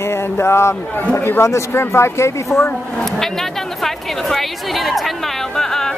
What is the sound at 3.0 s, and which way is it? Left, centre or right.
A woman's voice, centre.